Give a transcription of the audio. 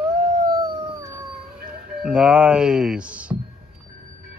Nice.